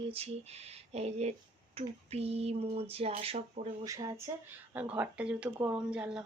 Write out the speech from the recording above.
দিয়েছি, এই যে টুপি মোজা সব পরে বসে আছে। আর ঘরটা যেহেতু গরম, জানলা।